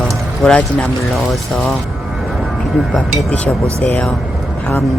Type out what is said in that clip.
도라지나물 넣어서 비빔밥 해 드셔보세요. 다음.